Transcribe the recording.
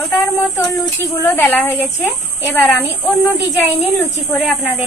ওটার মতো লুচিগুলো বেলা হয়ে গেছে। এবার আমি অন্য ডিজাইনের লুচি করে আপনাদের।